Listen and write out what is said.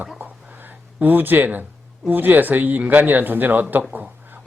우주에서 이 인간이라는 존재는 어떻고.